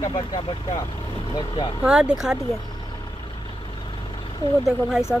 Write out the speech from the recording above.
बच्चा बच्चा बच्चा। हाँ दिखा दिया। वो देखो भाई साहब।